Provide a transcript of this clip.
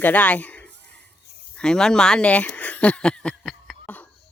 ก็ได้ ให้มันหมานแหน่